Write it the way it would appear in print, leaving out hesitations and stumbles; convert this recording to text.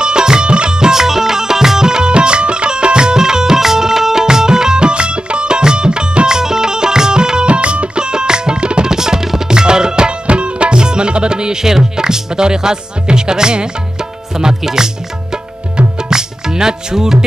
और इस मनक़बत में ये शेर बतौर ख़ास पेश कर रहे हैं, समाप्त कीजिए। न छूटे।